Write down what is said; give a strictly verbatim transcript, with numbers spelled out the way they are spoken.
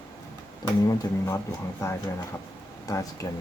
ตัวนี้มันจะมีน็อตอยู่ข้างใต้ด้วยนะครับ ใต้สแกน